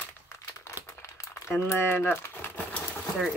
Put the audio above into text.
And then there